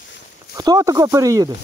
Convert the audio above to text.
Хто тако переїде?